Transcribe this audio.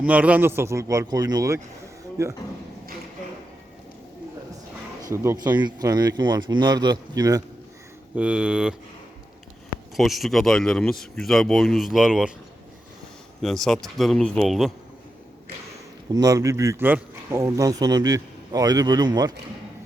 Bunlardan da satılık var koyun olarak. Ya. İşte 90-100 tane yakın varmış. Bunlar da yine koçluk adaylarımız. Güzel boynuzlar var. Yani sattıklarımız da oldu. Bunlar bir büyükler. Oradan sonra bir ayrı bölüm var.